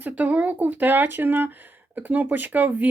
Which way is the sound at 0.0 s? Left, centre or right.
Right.